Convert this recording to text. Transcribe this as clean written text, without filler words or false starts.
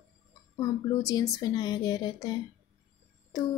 Blue jeans पहनाया गया रहता है। तो।